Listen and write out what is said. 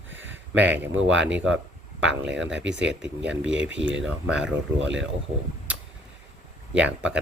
แม่อย่างเมื่อวานนี้ก็ปังเลยตั้งแต่พิเศษติดยัน VIP เลยเนาะมารัวๆเลยโอ้โห อย่างปก